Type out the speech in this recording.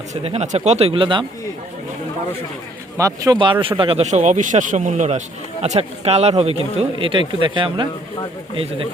আছে দেখেন। আচ্ছা, কত এগুলো দাম? মাত্র 1200 টাকা দর্শক, অবিশ্বাস্য মূল্য হ্রাস। আচ্ছা, কালার হবে কিন্তু, এটা একটু দেখাই আমরা। এই যে দেখেন।